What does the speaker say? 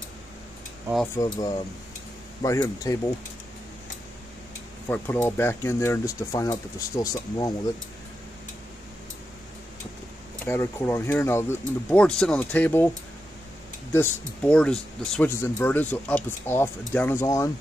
Off of right here on the table. Before I put it all back in there, and just to find out that there's still something wrong with it. Put the battery cord on here. Now the board's sitting on the table. This board is, the switch is inverted, so up is off and down is on.